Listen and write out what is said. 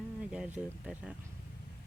ยายลืมไปแล้ว